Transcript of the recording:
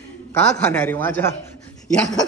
कहाँ खाना है रे, वहाँ जा, यहाँ।